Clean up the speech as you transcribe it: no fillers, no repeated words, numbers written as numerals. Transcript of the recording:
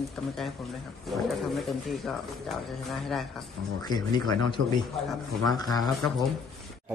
กำลังใจให้ผมด้วยครับว่าจะทำให้เต็มที่ก็จะเอาชัยชนะให้ได้ครับ โอเค วันนี้ขอให้น้องโชคดี ครับ ผมมากครับครับผม